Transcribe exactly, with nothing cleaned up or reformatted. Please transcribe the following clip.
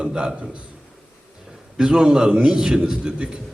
Gönderdiniz. Biz onları niçin istedik?